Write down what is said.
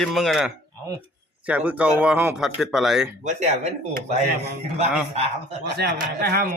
ชิมมึงกันนะ เอา แซ่บคือเก่าว่าเฮาผัดเผ็ดปลาไหล บ่แซ่บมันหูไปบ่าย 3 บ่แซ่บไปหาหมอ